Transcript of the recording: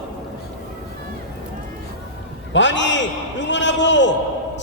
많이 응원하고.